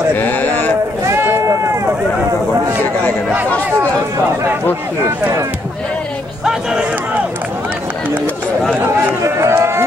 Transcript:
Κακομοίρης έκανε. Όχι.